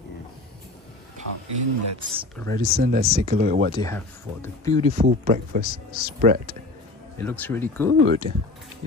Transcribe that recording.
Park Inn, that's Radisson. Let's take a look at what they have for the beautiful breakfast spread. It looks really good.